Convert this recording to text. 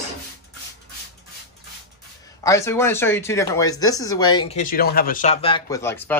All right, so we want to show you two different ways. This is a way in case you don't have a shop vac with like special